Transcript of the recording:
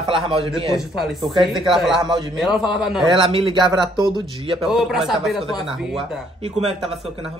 Falava mal de mim? Depois de falecer. Eu quero dizer que ela falava mal de mim? Ela não falava não. Ela me ligava era todo dia, perguntando como é que tava as coisas aqui na rua. E como é que tava as coisas aqui na rua.